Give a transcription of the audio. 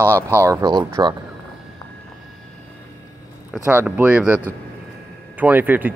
A lot of power for a little truck. It's hard to believe that the 2050